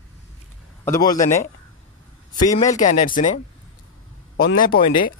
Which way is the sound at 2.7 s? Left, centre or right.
Left.